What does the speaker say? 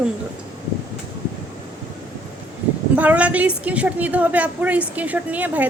সুন্দর। ভালো লাগলে স্ক্রিনশট নিতে হবে আপুরা, স্ক্রিনশট নিয়ে ভাই।